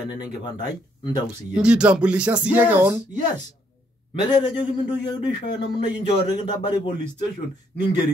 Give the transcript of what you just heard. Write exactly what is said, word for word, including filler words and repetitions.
Nena enkipande ai, ntau siyie. Njitambulisha siyie keon. Yes, yes. Metaa etejoki mintoki ake duo aishooyo namna hii, nchoo kintabari police station ningeri.